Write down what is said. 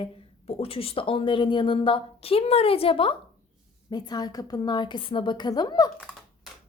Bu uçuşta onların yanında kim var acaba? Metal kapının arkasına bakalım mı?